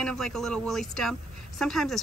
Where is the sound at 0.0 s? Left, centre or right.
Centre.